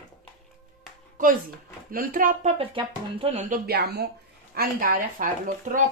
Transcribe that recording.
Così, non troppa perché appunto non dobbiamo andare a farlo troppo.